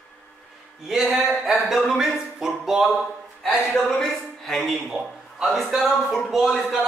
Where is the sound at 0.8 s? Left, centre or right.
Centre.